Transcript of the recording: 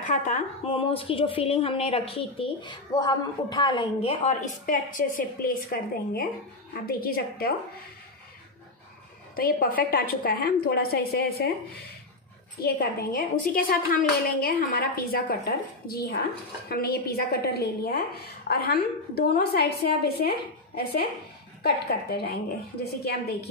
रखा था, मोमोज़ की जो फीलिंग हमने रखी थी वो हम उठा लेंगे और इस पर अच्छे से प्लेस कर देंगे। आप देख ही सकते हो। तो ये परफेक्ट आ चुका है। हम थोड़ा सा इसे ऐसे ये कर देंगे। उसी के साथ हम ले लेंगे हमारा पिज़्ज़ा कटर। जी हाँ, हमने ये पिज़्ज़ा कटर ले लिया है और हम दोनों साइड से अब इसे ऐसे कट करते जाएंगे, जैसे कि आप देखिए।